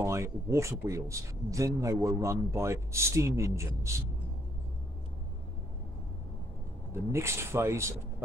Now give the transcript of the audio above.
By waterwheels. Then they were run by steam engines. The next phase